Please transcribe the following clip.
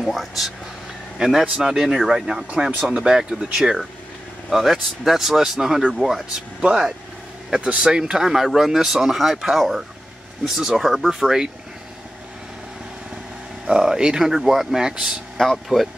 Watts. And that's not in here right now. It clamps on the back of the chair. That's less than 100 watts. But at the same time, I run this on high power. This is a Harbor Freight 800 watt max output.